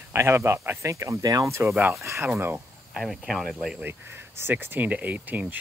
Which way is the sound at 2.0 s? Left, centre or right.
Right.